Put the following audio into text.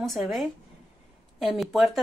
Se ve en mi puerta.